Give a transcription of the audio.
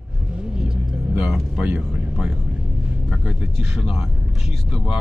Ну, едем тогда. Да, поехали, поехали. Какая-то тишина. Чисто.